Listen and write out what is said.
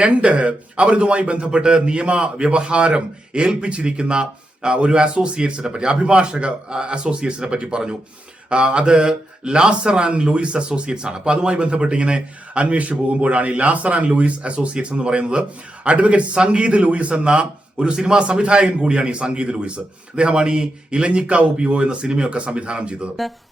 രണ്ട്, അവർ ഇതുമായി ബന്ധപ്പെട്ട് നിയമ വ്യവഹാരം ഏൽപ്പിച്ചിരിക്കുന്ന ഒരു അസോസിയേറ്റ്സിനെ പറ്റി, അഭിഭാഷക അസോസിയേറ്റ്സിനെ പറ്റി പറഞ്ഞു. അത് ലാസർ and Luis associates ആണ്. അപ്പൊ അതുമായി ബന്ധപ്പെട്ട് ഇങ്ങനെ അന്വേഷിച്ചു പോകുമ്പോഴാണ് ഈ ലാസർ and Luis associates എന്ന് പറയുന്നത് അഡ്വക്കേറ്റ് സംഗീത് ലൂയിസ് എന്ന ഒരു സിനിമാ സംവിധായകൻ കൂടിയാണ് ഈ സംഗീത് ലൂയിസ്. അദ്ദേഹമാണ് ഈ ഇലഞ്ഞിക്കാവ് PO എന്ന സിനിമയൊക്കെ സംവിധാനം ചെയ്തത്.